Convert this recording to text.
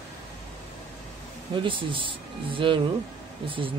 Now this is 0, this is